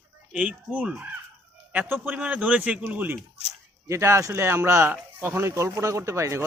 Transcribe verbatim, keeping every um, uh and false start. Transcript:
এই কুল এত পরিমাণে ধরেছে এই কুলগুলি, যেটা আসলে আমরা কখনোই কল্পনা করতে পারিনি।